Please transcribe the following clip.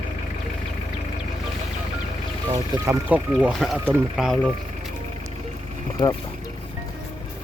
เราจะทำคอกวัวเอาต้นมะพร้าวลง นะครับ